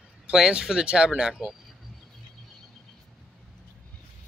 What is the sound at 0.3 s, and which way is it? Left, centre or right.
Speech, centre.